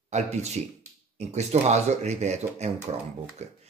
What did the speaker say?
al PC. In questo caso, ripeto, è un Chromebook.